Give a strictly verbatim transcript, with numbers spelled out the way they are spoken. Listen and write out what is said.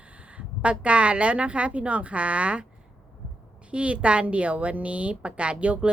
ประกาศแล้วนะคะพี่น้องคะ ที่ตาลเดี่ยววันนี้ประกาศยกเลิก